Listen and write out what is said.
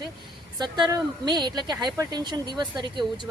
17 મે એટલે કે હાઇપરટેન્શન દિવસ તરીકે ઉજવાય.